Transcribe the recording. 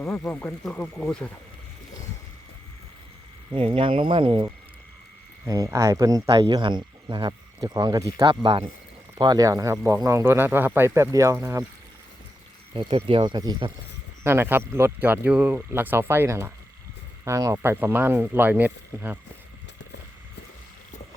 มาพร้อมกันตัวกับกูสุด นี่ยางลงมานี่ ให้อ้ายเพิ่นไต่อยู่หันนะครับเจ้าของกะสิกลับบ้านพอแล้วนะครับ บอกน้องโดนัทว่าไปแป๊บเดียวนะครับ ไปแป๊บเดียวกะสิครับนั่นนะครับรถจอดอยู่หลักเสาไฟนั่นแหละ ห่างออกไปประมาณ100 เมตรนะครับ